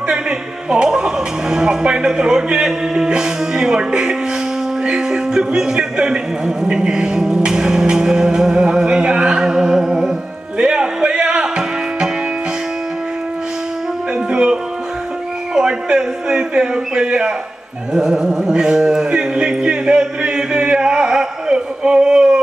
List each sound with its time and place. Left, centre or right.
0.1 s a man's voice: centre
10.6 s music: centre
14.1 s music: centre
15.5 s a man's voice: centre
17.9 s a sound: centre